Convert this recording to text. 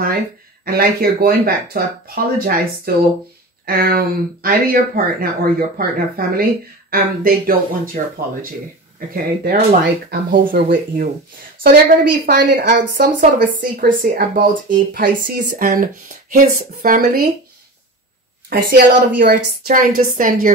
And like you're going back to apologize to either your partner or your partner family. They don't want your apology. Okay, they're like, I'm over with you. So they're going to be finding out some sort of a secrecy about a Pisces and his family. I see a lot of you are trying to send your